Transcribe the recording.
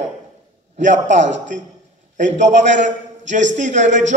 Gli appalti e dopo aver gestito in regione.